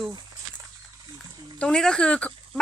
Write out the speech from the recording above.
ตรงนี้ก็คือ